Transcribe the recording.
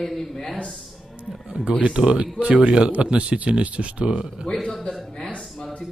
Говорит о теории относительности, что